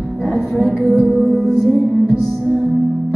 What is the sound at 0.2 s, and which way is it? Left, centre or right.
Music, centre.